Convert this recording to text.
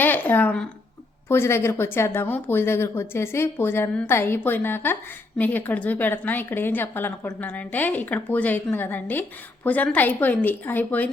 పూజ దగ్గరికి వచ్చేద్దాము. పూజ దగ్గరికి వచ్చేసి పూజ అంతా అయిపోయినాక మీకు ఇక్కడ చూపెడుతున్నా. ఇక్కడ ఏం చెప్పాలనుకుంటున్నానంటే ఇక్కడ పూజ అవుతుంది కదండి, పూజ అంతా అయిపోయింది.